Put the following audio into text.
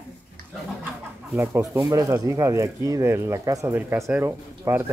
La costumbre es así, hija, de aquí, de la casa del casero, parte.